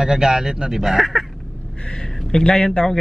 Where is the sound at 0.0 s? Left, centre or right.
Centre.